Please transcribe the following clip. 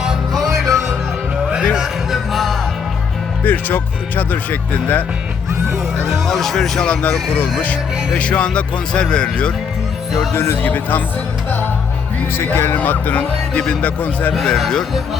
Birçok çadır şeklinde alışveriş alanları kurulmuş ve şu anda konser veriliyor. Gördüğünüz gibi tam yüksek gerilim hattının dibinde konser veriliyor.